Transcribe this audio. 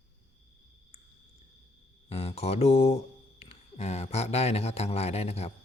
ขอดู พระได้นะครับทางไลน์ได้นะครับ